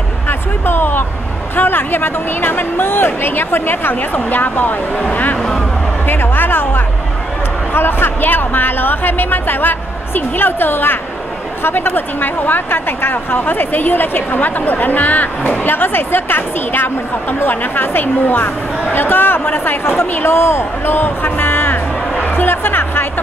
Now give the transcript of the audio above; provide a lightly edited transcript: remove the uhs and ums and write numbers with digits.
อ่ะช่วยบอกคราวหลังอย่ามาตรงนี้นะมันมืดอะไรเงี้ยคนเนี้ยแถวเนี้ยส่งยาบ่อยอะไรเงี้ย เพียงแต่ว่าเราอ่ะ พอเราขับแยกออกมาแล้วแค่ไม่มั่นใจว่าสิ่งที่เราเจออ่ะ เขาเป็นตำรวจจริงไหมเพราะว่าการแต่งกายของเขาเขาใส่เสื้อยืดและเขียนคำว่าตำรวจด้านหน้า แล้วก็ใส่เสื้อกั๊กสีดำเหมือนของตำรวจนะคะ ใส่หมวก แล้วก็มอเตอร์ไซค์เขาก็มีโล่ข้างหน้า คือลักษณะคล้ายตำ